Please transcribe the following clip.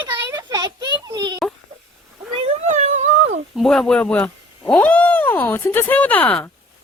이거 배때기. 엄마 이거 봐요. 뭐야, 뭐야, 뭐야. 오, 진짜 새우다.